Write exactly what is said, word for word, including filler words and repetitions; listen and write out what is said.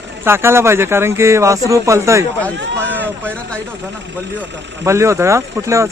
चाकायला पाहिजे, कारण की वासरू पलतय. पैरा टाईट होता ना, बल्ली होता. बल्ली होतं का? कुठल्या?